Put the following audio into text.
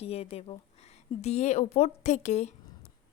দিয়ে দেব। দিয়ে ওপর থেকে।